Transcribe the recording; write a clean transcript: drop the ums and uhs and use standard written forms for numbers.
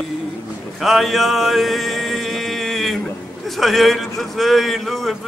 קיים את הילד הזה.